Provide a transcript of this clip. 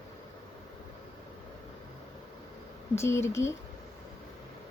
ಜೀರಿಗೆ.